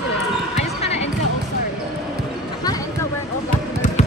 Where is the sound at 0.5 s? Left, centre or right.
Left.